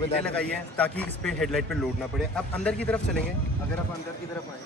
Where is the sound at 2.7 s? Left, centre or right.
Centre.